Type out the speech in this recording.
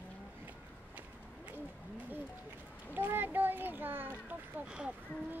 どれがパパと。